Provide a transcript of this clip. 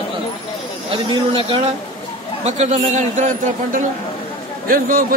అది నీళ్ళున్న కాడ మొక్కజొన్న కానీ ఇతర ఇతర పంటలు వేసుకోకపోతే.